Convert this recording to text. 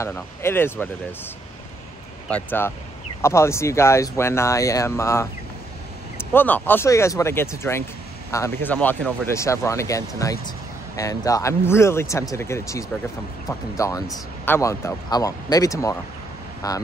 I don't know. It is what it is. But I'll probably see you guys when I am, well, no, I'll show you guys what I get to drink because I'm walking over to Chevron again tonight. And I'm really tempted to get a cheeseburger from fucking Don's. I won't, though. I won't. Maybe tomorrow.